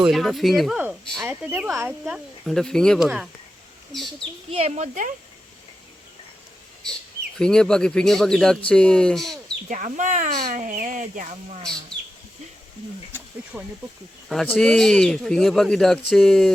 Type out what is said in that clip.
এটা ফিঙে। দেবো আয়াতে, দেবো আয়াতটা। এটা ফিঙে পাখি। কি এর মধ্যে? ফিঙে পাখি, ফিঙে পাখি ডাকছে। জামা, হ্যাঁ জামা। ওই সোনা পাখি। আছি, ফিঙে পাখি ডাকছে।